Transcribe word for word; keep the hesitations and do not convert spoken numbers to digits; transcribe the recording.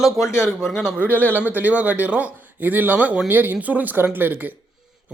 நல்லா குவாலிட்டியாக இருக்குது பாருங்கள். நம்ம வீடியோவில் எல்லாமே தெளிவாக காட்டிடுறோம். இது இல்லாமல் one year insurance கரண்ட்டில் இருக்குது.